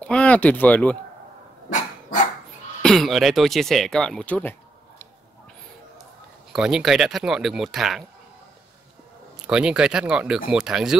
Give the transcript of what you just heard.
Quá tuyệt vời luôn. Ở đây tôi chia sẻ các bạn một chút này. Có những cây đã thắt ngọn được 1 tháng, có những cây thắt ngọn được 1 tháng rưỡi.